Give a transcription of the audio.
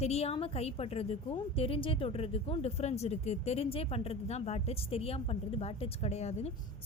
தெரியாமல் கைப்படுறதுக்கும் தெரிஞ்சே தொடுறதுக்கும் டிஃப்ரென்ஸ் இருக்குது. தெரிஞ்சே பண்ணுறது தான் பேட் டச், தெரியாமல் பண்ணுறது பேட் டச் கிடையாதுன்னு.